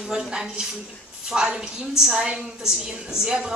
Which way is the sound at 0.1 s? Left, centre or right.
Centre.